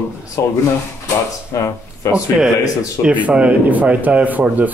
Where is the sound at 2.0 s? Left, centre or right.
Left.